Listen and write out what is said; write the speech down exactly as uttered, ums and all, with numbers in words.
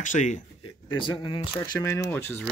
Actually, it isn't an instruction manual, which is really